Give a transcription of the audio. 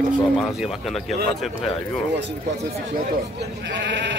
Pessoal, a marrazinha bacana aqui é R$ 400, viu? Assim de 450, ó.